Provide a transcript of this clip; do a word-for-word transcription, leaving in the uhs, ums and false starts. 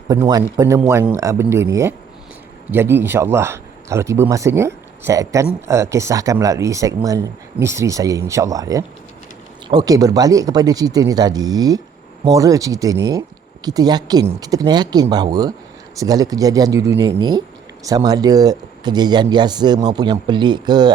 Penemuan penemuan uh, benda ni eh. Jadi insya-Allah kalau tiba masanya saya akan uh, kisahkan melalui segmen misteri saya, insya-Allah ya. Okey, berbalik kepada cerita ni tadi, moral cerita ni, kita yakin, kita kena yakin bahawa segala kejadian di dunia ini, sama ada kejadian biasa maupun yang pelik ke.